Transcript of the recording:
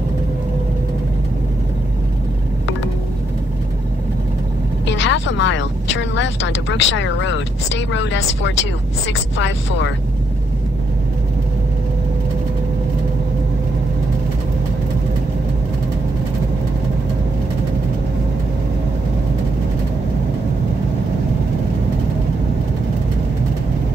In half a mile, turn left onto Brookshire Road, State Road S42654.